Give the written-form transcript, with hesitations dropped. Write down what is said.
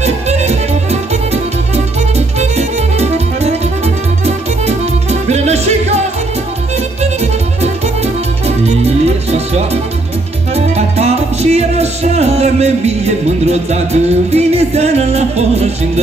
Bine, nășica! E așa. Și era așa, drag mie, mândruța, când vine seara la horă și.